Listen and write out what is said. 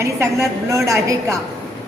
आणि सांगणार ब्लड आहे का?